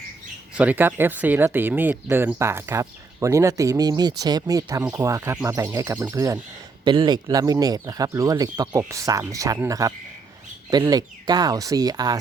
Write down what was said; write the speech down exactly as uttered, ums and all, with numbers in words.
สวัสดีครับ FC นตีมีดเดินป่าครับ วันนี้นตีมีมีดเชฟมีดทำครัวครับมาแบ่งให้กับเพื่อนๆ เป็นเหล็กลามิเนตนะครับหรือว่าเหล็กประกบ สาม ชั้นนะครับ เป็นเหล็ก เก้า ซี อาร์